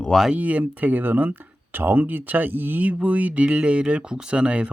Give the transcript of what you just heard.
YM텍에서는 전기차 EV 릴레이를 국산화해서